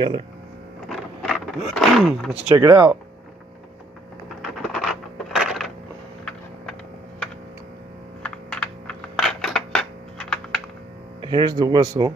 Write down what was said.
Together. Let's check it out. Here's the whistle.